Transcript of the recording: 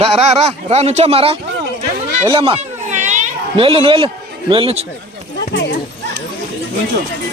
రా రా రా రా, నుంచోమ్మా, రా. వెళ్ళమ్మా, నువ్వు వెళ్ళు, నువ్వు వెళ్ళు, నువ్వు వెళ్ళు, నుంచో.